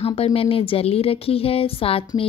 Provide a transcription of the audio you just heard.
यहाँ पर मैंने जेली रखी है, साथ में।